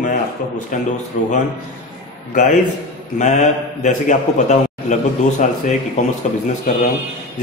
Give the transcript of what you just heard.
मैं आपका host and दोस्त रोहन। गाइज, मैं जैसे कि आपको पता हूँ लगभग 2 साल से एक ई कॉमर्स का बिजनेस कर रहा हूँ।